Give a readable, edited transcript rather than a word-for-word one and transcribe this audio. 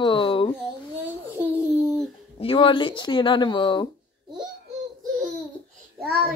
You are literally an animal.